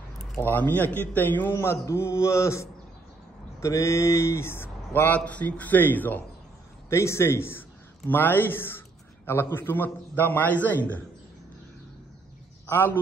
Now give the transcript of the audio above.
Ó, a minha aqui tem uma, duas, três, quatro, cinco, seis, ó. Tem seis, mas ela costuma dar mais ainda. A